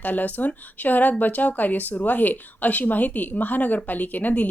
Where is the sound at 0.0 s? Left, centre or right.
Left.